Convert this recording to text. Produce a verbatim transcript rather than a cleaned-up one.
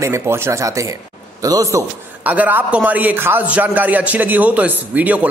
में पहुंचना चाहते हैं। तो दोस्तों, अगर आपको हमारी ये खास जानकारी अच्छी लगी हो तो इस वीडियो को।